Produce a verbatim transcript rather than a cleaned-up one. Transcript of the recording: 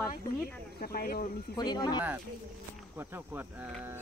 ลิตรสไปโรมิซิเซน ขวดเท่าขวดเอ่อ